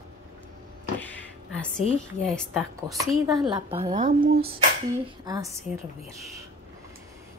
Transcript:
Así ya está cocida, la apagamos y a servir.